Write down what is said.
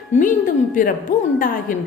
மீண்டும் பிறப்பு உண்டாகின்றது.